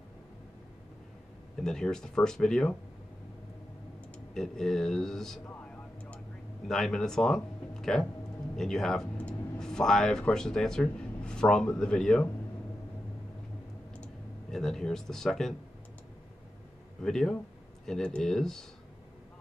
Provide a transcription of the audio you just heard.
And then here's the first video. It is 9 minutes long, okay? And you have 5 questions to answer from the video. And then here's the second video, and it is